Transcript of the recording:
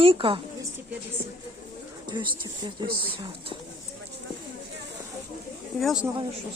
Ніка? 250. 250. Я знаю, що.